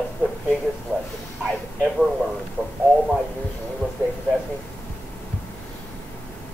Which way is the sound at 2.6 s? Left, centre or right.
Right.